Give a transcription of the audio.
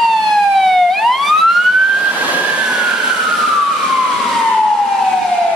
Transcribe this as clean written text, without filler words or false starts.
(no speech)